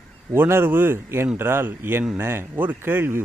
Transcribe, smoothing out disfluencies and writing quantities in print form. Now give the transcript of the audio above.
உணர்வு என்றால் என்ன? ஒரு கேள்வி.